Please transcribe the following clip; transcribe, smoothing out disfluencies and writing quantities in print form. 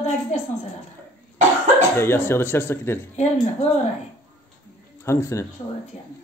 Daha gidersiniz herhalde. Ya yatsıya da içersek gidelim. Yerine orayı. Hangisini? Şu öte yanına.